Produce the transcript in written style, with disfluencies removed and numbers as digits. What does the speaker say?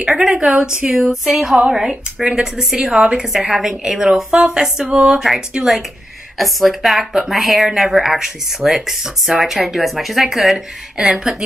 We are gonna go to City Hall, right? We're gonna go to the City Hall because they're having a little fall festival. I tried to do like a slick back, but my hair never actually slicks. So I tried to do as much as I could and then put